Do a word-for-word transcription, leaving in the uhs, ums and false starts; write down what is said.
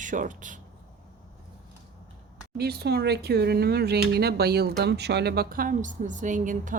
Şort. Bir sonraki ürünümün rengine bayıldım. Şöyle bakar mısınız? Rengin.